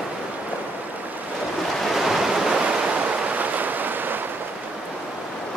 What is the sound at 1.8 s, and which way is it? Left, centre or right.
Waves, centre.